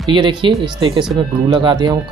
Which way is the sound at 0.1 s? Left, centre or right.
Centre.